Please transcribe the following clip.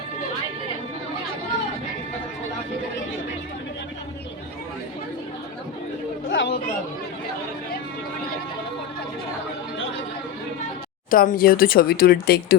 তো আমি যেহেতু ছবি তুলতে একটু